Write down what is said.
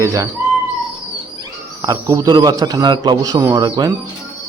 যায়। আর কবুতরের বাচ্চা ঠান্ডা রাখলে অবশ্যই মনে রাখবেন।